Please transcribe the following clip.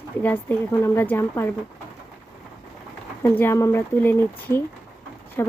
গাছ থেকে এখন আমরা জাম পারবো। জাম আমরা তুলে নিচ্ছি। সবাই।